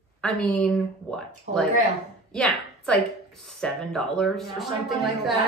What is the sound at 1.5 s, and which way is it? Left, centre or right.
Speech, right.